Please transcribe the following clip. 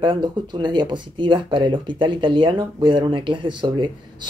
Preparando justo unas diapositivas para el Hospital Italiano. Voy a dar una clase sobre